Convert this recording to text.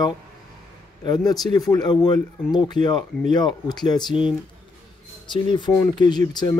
عندنا التليفون الأول نوكيا 130، تليفون كيجي بثمن.